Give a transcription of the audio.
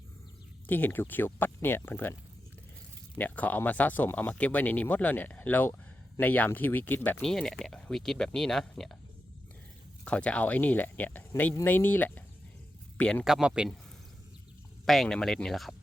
ที่เห็นเขียวๆปัดเนี่ยเพื่อนๆเนี่ยเขาเอามาสะสมเอามาเก็บไว้ในนี้หมดแล้วเนี่ยแล้วในยามที่วิกฤตแบบนี้เนี่ยวิกฤตแบบนี้นะเนี่ย เขาจะเอาไอ้นี่แหละเนี่ยในนี่แหละ เปลี่ยนกลับมาเป็น แป้งในเมล็ดนี่แหละครับ